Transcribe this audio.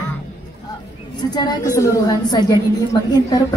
Secara keseluruhan sajian ini menginterpretasikan.